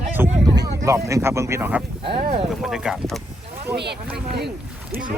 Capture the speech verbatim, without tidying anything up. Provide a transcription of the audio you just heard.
สุกตรงนี้อีกรอบนึงครับเบิ้งพี่น้องครับ เบิ่งบรรยากาศครับ